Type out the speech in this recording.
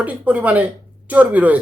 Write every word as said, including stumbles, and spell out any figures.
সঠিক পরিমাণে চর্বি রয়েছে।